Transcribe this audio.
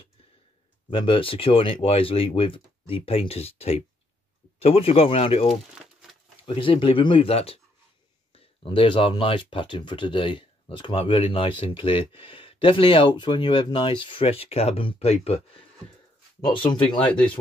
Remember securing it wisely with the painter's tape. So once you've gone around it all, we can simply remove that. And there's our nice pattern for today. That's come out really nice and clear. Definitely helps when you have nice fresh carbon paper. Not something like this.